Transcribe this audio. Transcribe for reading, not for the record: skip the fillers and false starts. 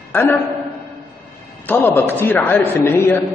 أنا طلبه كتير عارف ان هي.